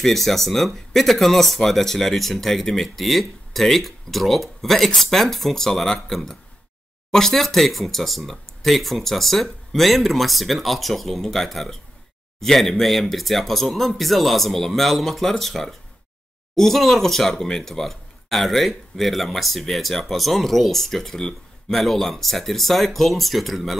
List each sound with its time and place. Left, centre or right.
0.0 s speech: centre